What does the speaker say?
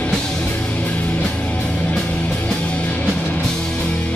(no speech)